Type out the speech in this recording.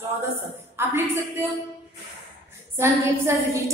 Draw the sun. आप लिख सकते हो, sun gives us heat.